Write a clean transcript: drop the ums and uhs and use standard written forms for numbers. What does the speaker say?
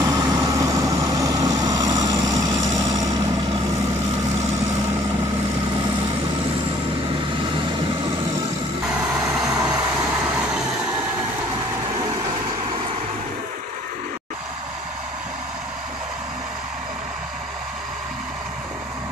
(no speech)